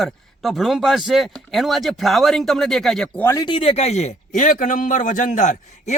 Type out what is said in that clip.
તો Bloom pass છે, એનું આજે ફ્લાવરિંગ તમને દેખાય છે, ક્વોલિટી દેખાય છે, એક નંબર વજનદાર. એ.